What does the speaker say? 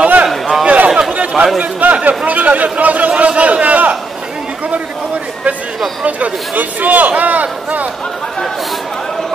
Close guard, close, close. Recovery, recovery. 패스 주지 마, close guard. 좋다, 좋다.